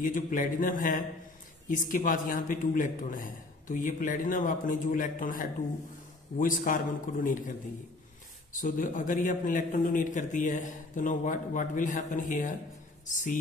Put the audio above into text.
ये जो प्लेटिनम है इसके पास यहाँ पे 2 इलेक्ट्रॉन है, तो ये प्लेटिनम अपने जो इलेक्ट्रॉन है 2 वो इस कार्बन को डोनेट कर देगी। सो अगर ये अपने इलेक्ट्रॉन डोनेट करती है तो now what will happen here, C।